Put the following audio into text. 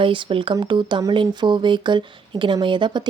Guys, welcome to Tamil Info Vehicle. இன்றைக்கி நம்ம எதை பற்றி